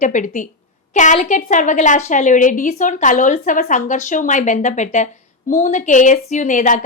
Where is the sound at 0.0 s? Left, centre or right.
Left.